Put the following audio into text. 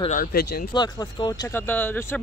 Our pigeons. Look, let's go check out there's some